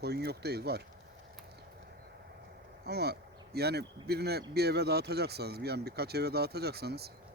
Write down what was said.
Koyun yok değil, var. Ama yani birine bir eve dağıtacaksanız, yani birkaç eve dağıtacaksanız.